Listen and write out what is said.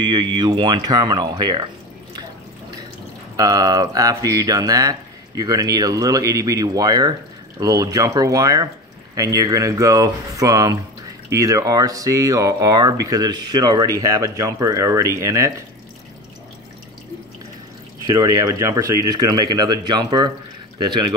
Your U1 terminal here. After you've done that, you're going to need a little itty bitty wire, a little jumper wire, and you're going to go from either RC or R, because it should already have a jumper already in it. Should already have a jumper, so you're just going to make another jumper that's going to go.